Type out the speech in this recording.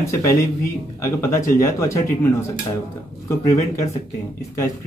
से पहले भी अगर पता चल जाए तो अच्छा ट्रीटमेंट हो सकता है उसका, उसको प्रिवेंट कर सकते हैं। इसका।